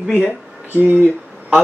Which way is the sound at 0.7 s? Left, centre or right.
Right.